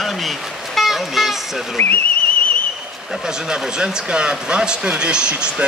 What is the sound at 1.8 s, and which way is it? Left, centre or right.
Speech, left.